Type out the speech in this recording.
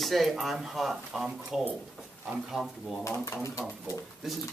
Say, I'm hot, I'm cold, I'm comfortable, I'm uncomfortable. This is